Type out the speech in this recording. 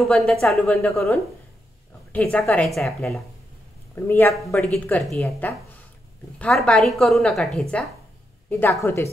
बंद चालू बंद करून ठेचा करायचा आहे आपल्याला. पण मी यात बडगीत करते आता. फार बारीक करू नका ठेचा, मी दाखवतेच.